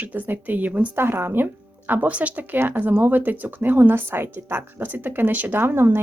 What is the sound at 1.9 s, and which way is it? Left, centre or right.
Speech, right.